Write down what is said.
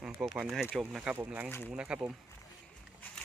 พ่อขวัญจะให้ชมนะครับผมหลังหูนะครับผม